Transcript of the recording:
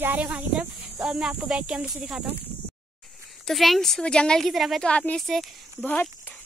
जा रहे हैं वहाँ की तरफ। तो अब मैं आपको बैक कैमरे से दिखाता हूँ। तो फ्रेंड्स वो जंगल की तरफ है, तो आपने इससे बहुत।